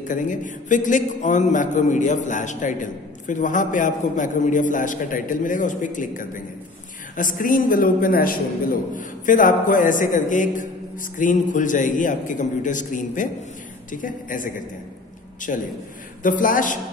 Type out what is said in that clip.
करेंगे। फिर click on Macromedia Flash title, फिर वहां पे आपको मैक्रोमीडिया फ्लैश का टाइटल मिलेगा, उस पर क्लिक कर देंगे। A screen will open as shown below. फिर आपको ऐसे करके एक स्क्रीन खुल जाएगी आपके कंप्यूटर स्क्रीन पे, ठीक है, ऐसे करके। चलिए, the flash.